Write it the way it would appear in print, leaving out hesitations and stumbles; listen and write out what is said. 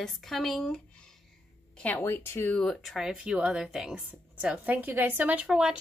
This coming. Can't wait to try a few other things. So thank you guys so much for watching.